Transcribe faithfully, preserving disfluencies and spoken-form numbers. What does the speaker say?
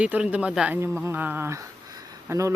Dito rin dumadaan yung mga ano.